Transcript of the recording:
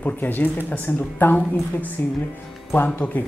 Porque a gente está sendo tão inflexível quanto que.